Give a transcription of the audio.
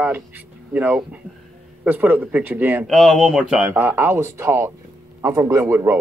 You know, let's put up the picture again. One more time. I was taught, I'm from Glenwood Road.